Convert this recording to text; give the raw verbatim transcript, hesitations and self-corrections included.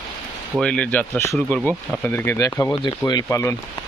কোয়েলের যাত্রা শুরু করব। আপনাদেরকে দেখাবো যে কোয়েল পালন।